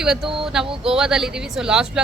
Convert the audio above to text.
ಇವತ್ತು ನಾವು ಗೋವಾದಲ್ಲಿ ಇದ್ದೀವಿ. So last.